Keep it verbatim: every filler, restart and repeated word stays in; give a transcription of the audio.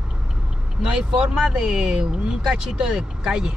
No hay forma de un cachito de calle.